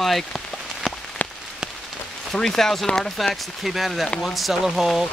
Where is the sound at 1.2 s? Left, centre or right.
Left.